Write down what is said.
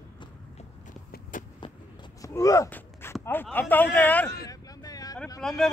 अब तो आउट है यार। अरे प्लम है।